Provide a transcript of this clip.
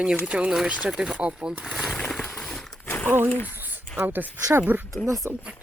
Nie wyciągnął jeszcze tych opon. O Jezus. Auto jest przebrudzone, zobacz.